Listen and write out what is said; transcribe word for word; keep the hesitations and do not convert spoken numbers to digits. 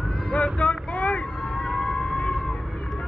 Well done, boys!